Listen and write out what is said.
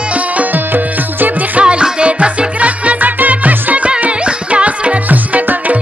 جیب دې خالي دی د سګرټ نه ځکه کش لګوي، لاسونه تش لګوي.